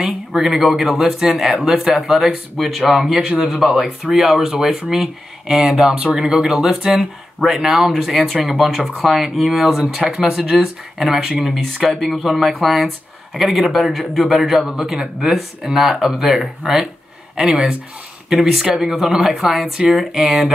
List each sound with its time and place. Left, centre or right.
0.0 s speech: centre
7.4 s speech: centre